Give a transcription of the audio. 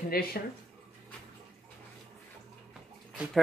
Condition. Compared